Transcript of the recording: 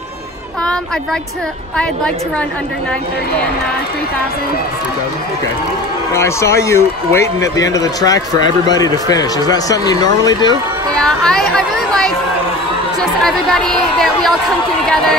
I'd like to run under 9:30 in 3,000. 3,000? Okay. Now, I saw you waiting at the end of the track for everybody to finish. Is that something you normally do? Yeah, I really like just everybody that we all come through together.